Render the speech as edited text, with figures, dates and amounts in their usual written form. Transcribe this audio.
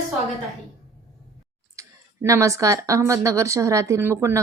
स्वागत आहे. नमस्कार. अहमदनगर शहरातील मुकुंदनगर.